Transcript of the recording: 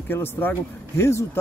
Que elas tragam resultados.